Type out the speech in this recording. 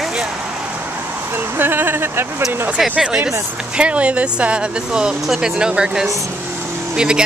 Yeah. Everybody knows. Okay, apparently this little clip isn't over because we have a guest.